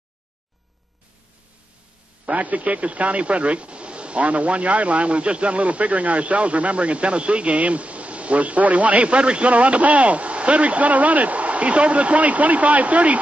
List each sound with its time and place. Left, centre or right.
2.2 s speech: right